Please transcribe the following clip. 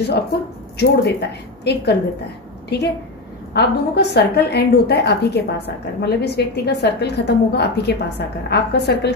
जो आपको जोड़ देता है, एक कर देता है, ठीक है। आप दोनों का सर्कल एंड होता है आप ही के पास आकर, मतलब इस व्यक्ति का सर्कल खत्म होगा आप ही के पास आकर, आपका सर्कल।